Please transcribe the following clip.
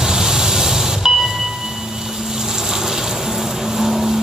(no speech)